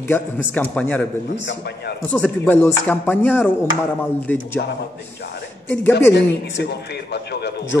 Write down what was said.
Scampagnaro è bellissimo. Non so se è più bello Scampagnaro o Maramaldeggiare. E Gabbiadini si conferma giocatore.